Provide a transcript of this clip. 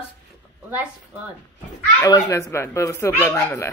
Less blood. It was less blood, but it was still blood nonetheless.